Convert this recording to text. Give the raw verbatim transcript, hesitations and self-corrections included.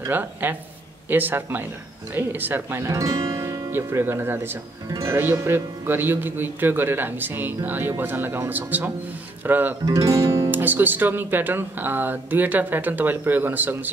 Raw F A sharp minor है, ए sharp minor हामी यो प्रयोग गर्न जाँदैछौँ। र यो प्रयोग गरी यो गीत प्रयोग गरेर हामी चाहिँ यो भजनलाई गाउन सक्छौँ। र यसको स्ट्रमिङ प्याटर्न दुईवटा प्याटर्न तपाईँले प्रयोग गर्न सक्नुहुन्छ।